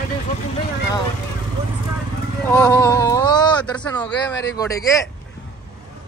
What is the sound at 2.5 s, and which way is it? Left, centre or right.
Speech, centre.